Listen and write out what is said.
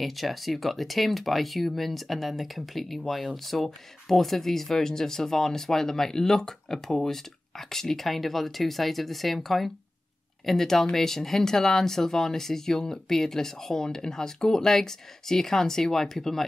Nature. So you've got the tamed by humans and then the completely wild. So both of these versions of Silvanus, while they might look opposed, actually kind of are the two sides of the same coin. In the Dalmatian hinterland, Silvanus is young, beardless, horned and has goat legs, so you can see why people might